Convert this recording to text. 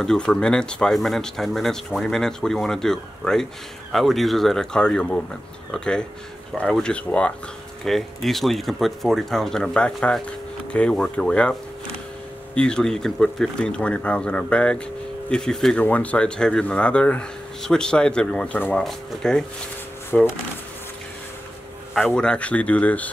Do it for minutes, 5 minutes, 10 minutes, 20 minutes, what do you want to do, right? I would use this as a cardio movement, okay? So I would just walk, okay? Easily you can put 40 pounds in a backpack, okay? Work your way up. Easily you can put 15, 20 pounds in a bag. If you figure one side's heavier than the other, switch sides every once in a while, okay? So I would actually do this.